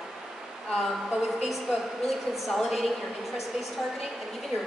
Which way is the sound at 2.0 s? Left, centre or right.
Centre.